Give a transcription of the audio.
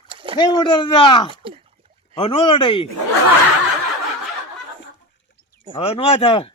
હે મોટા દાદા, હવે નો લડાઈ, હવે નો થાય.